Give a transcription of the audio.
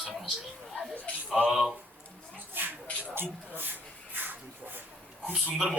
नमस्कार. खूप खूप सुंदर.